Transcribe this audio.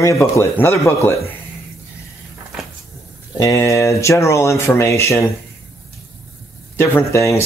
Me a booklet, another booklet. And general information, different things.